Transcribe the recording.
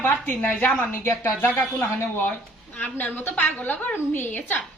বাড়তি নাই যে আমার নাকি একটা জায়গা কোন হানে হয়। আপনার মতো পাগল আবার মেয়ে চা।